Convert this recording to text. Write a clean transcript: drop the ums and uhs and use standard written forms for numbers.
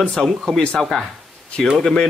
Vẫn sống, không bị sao cả. Chỉ có cái main.